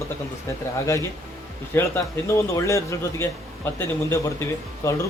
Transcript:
ಬರ್ತಕ್ಕಂಥ ಸ್ನೇಹಿತರೆ. ಹಾಗಾಗಿ ಇಷ್ಟು ಹೇಳ್ತಾ ಇನ್ನೂ ಒಂದು ಒಳ್ಳೆಯ ರಿಸಲ್ಟ್ ಜೊತೆಗೆ ಮತ್ತೆ ನಿಮ್ಮ ಮುಂದೆ ಬರ್ತೀವಿ. ಸೊ ಎಲ್ರಿಗೂ.